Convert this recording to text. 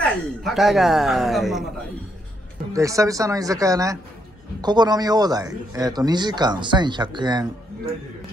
高い。で、久々の居酒屋ね。ここ飲み放題。2時間1100円。